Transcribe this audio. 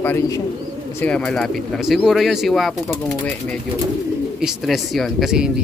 Pa rin siya. Kasi nga malapit lang. Siguro yun si Wapo pag umuwi, medyo stress yon kasi hindi